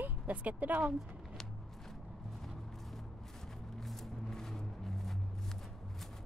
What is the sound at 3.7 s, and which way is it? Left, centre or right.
Music, centre.